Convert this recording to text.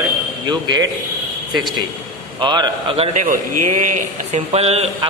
You get 60। और अगर देखो ये सिंपल।